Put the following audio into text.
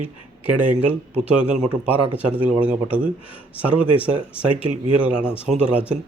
கேடயங்கள், புத்தகங்கள் மற்றும் பாராட்டுச் சான்றிதழ்கள் வழங்கப்பட்டது. சர்வதேச சைக்கிள் வீரரான சவுந்தரராஜன்.